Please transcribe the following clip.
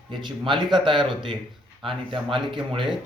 याची मालिका तयार होते आणि त्या मालिकेमुळे.